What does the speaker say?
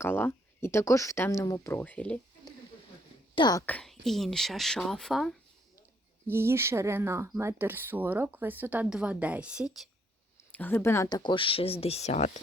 І також в темному профілі. Так, інша шафа. Її ширина 1,40 м, висота 2,10 м, глибина також 60.